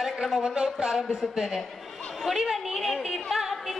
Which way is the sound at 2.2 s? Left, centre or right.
Centre.